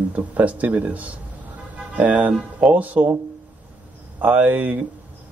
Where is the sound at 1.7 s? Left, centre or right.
Right.